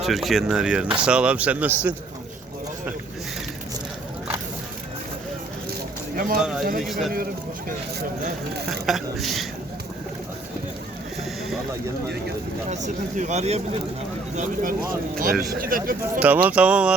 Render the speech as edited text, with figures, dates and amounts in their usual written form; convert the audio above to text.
Türkiye'nin her yerine. Sağ ol abi, sen nasılsın? Cem abi sana güveniyorum. Hoş geldin. Vallahi gelmez. Sıkıntı yok. Arayabilirim. Evet. Tamam.